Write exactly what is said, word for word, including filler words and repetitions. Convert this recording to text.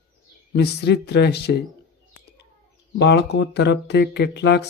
મિશ્રિત રહેશે. બાળકો તરફથી કેટલાક.